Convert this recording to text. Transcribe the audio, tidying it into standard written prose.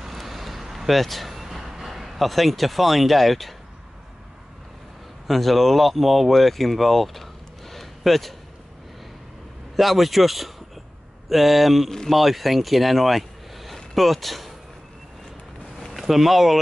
But I think to find out, there's a lot more work involved. But that was just my thinking anyway. But the moral